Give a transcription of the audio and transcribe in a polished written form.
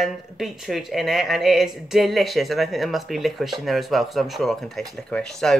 beetroot in it, and it is delicious. And I think there must be liquorice in there as well, because I'm sure I can taste liquorice. So